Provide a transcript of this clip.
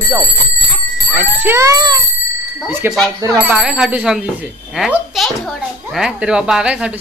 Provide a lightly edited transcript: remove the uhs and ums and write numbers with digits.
जाओ। अच्छा, इसके पास तेरे पापा आ गए खाटू श्याम जी से? हैं? बहुत तेज हो रहे हैं। तेरे पापा आ गए खाटू।